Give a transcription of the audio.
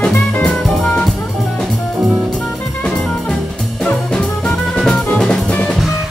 (no speech)